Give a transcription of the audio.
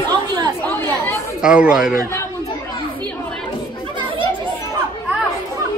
Only us, only us. All right. Okay.